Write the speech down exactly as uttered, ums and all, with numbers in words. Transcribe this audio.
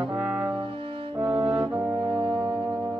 (no speech)